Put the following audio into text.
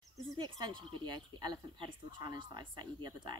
This is the extension video to the Elephant Pedestal Challenge that I set you the other day.